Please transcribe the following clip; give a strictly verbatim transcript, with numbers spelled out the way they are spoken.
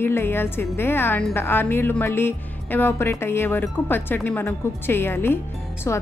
నీళ్ళు వేయాల్సిందే. అండ్ ఆ నీళ్ళు మళ్ళీ ఎవాపరేట్ అయ్యే వరకు పచ్చడిని మనం కుక్ చేయాలి. సో.